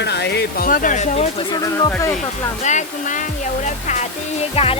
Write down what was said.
आहे. बघा, जवळचे सोडून लोक येतात लांब. बघ मग एवढं खाते हे गाड्या.